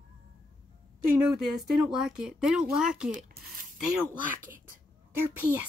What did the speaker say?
They know this. They don't like it. They don't like it. They don't like it. They're pissed.